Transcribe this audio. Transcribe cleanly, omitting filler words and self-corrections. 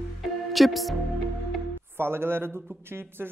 Tips. Fala galera do TukTips, sejam